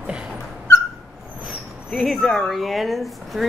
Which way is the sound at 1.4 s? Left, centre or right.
Centre.